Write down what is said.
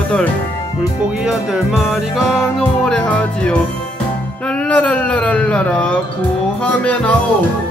여덟, 물고기 8마리가 노래하지요. 랄라랄라랄라라 구하면 아오.